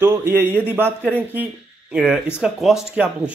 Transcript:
तो ये यदि बात करें कि इसका कॉस्ट क्या।